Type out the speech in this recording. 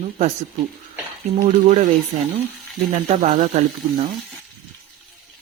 పసుపు ఈ మూడు కూడా వేసాను. దీన్నంతా బాగా కలుపుకుందాం.